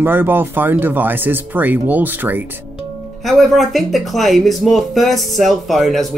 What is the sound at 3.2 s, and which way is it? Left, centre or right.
Speech, centre.